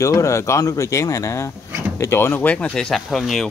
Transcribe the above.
Chứa rồi có nước rửa chén này nè, cái chổi nó quét nó sẽ sạch hơn nhiều.